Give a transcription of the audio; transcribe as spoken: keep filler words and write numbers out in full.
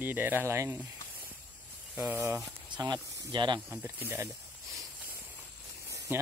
Di daerah lain eh, sangat jarang, hampir tidak ada. Ya.